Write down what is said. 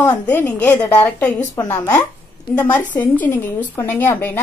வந்து நீங்கள் இதை டைரெக்டாக யூஸ் பண்ணாமல் இந்த மாதிரி செஞ்சு நீங்கள் யூஸ் பண்ணீங்க அப்படின்னா.